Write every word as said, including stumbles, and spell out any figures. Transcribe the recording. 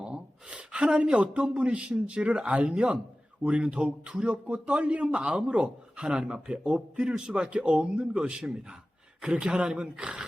하나님이 어떤 분이신지를 알면 우리는 더욱 두렵고 떨리는 마음으로 하나님 앞에 엎드릴 수밖에 없는 것입니다. 그렇게 하나님은